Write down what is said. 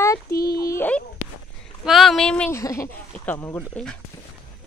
Ati. Ay. Mang Miming. Ikaw manggod eh.